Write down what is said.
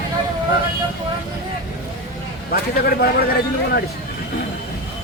बाकीच्याकडे बडबड करायची नाही कोणाची.